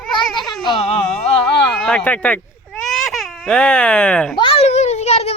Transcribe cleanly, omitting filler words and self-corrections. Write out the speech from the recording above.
থাক থাক থাক। এ। বল।